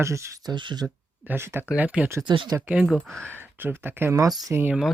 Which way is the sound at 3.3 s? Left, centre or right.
Right.